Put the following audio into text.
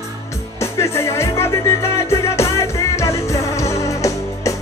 Me say you ever be the light to your guide me in the dark.